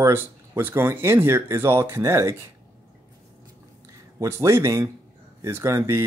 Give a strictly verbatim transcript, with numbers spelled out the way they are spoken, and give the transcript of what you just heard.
Course, what's going in here is all kinetic. What's leaving is going to be